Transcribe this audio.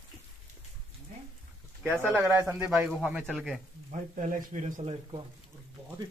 कैसा लग रहा है संदीप भाई गुफा में चल के? भाई पहला एक्सपीरियंस है लाइफ का और बहुत ही।